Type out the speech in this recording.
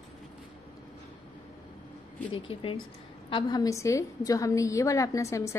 ये देखिए फ्रेंड्स, अब हम इसे जो हमने ये वाला अपना सेमी।